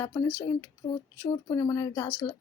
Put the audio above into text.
জাপানিজরা কিন্তু প্রচুর পরিমাণের গাছ।